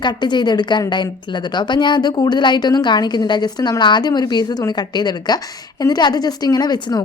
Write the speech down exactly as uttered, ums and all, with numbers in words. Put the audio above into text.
Cut ചെയ്തെടുക്കാനുണ്ടായിട്ടുള്ളത് കേട്ടോ. അപ്പോൾ ഞാൻ അത് കൂടുതലായിട്ടൊന്നും കാണിക്കുന്നില്ല. ജസ്റ്റ് നമ്മൾ ആദ്യം ഒരു പീസ് തുണി കട്ട് ചെയ്തെടുക്കുക, എന്നിട്ട് അത് ജസ്റ്റ് ഇങ്ങനെ വെച്ച് നോക്കുക.